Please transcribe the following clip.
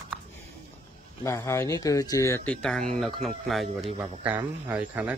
បាទហើយនេះគឺជាទីតាំងនៅក្នុងផ្នែកវរីវប្បកម្មហើយខាងនេះ។